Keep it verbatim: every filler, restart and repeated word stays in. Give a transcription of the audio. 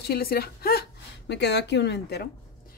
Chiles, mira, ¡ah! Me quedó aquí uno entero.